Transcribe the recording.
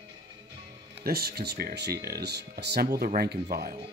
This conspiracy is Assemble the Rank and Vile.